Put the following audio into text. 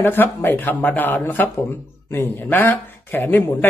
นะครับ ไม่ธรรมดานะครับผมนี่เห็นไหมฮะแขนนี่หมุนได้